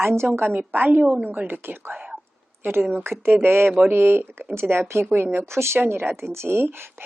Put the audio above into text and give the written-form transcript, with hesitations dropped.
안정감이 빨리 오는 걸 느낄 거예요. 예를 들면 그때 내 머리에 이제 내가 비고 있는 쿠션이라든지.